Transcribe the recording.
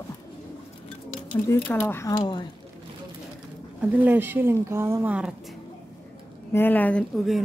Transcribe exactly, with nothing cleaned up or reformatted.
Haddii kale waxaa waaye adile shilinkaada maaragtay meelaadan ogeyn.